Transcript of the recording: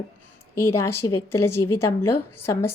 ఈ రాశి వ్యక్తుల జీవితంలో సమస్య.